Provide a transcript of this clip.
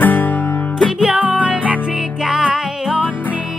Keep your electric eye on me.